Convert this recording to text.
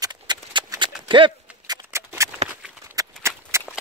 Кеп.